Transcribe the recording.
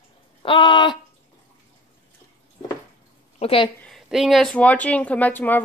Ah! Okay, thank you guys for watching. Come back tomorrow.